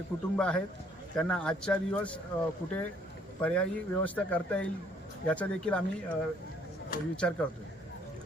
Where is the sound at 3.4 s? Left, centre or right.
Centre.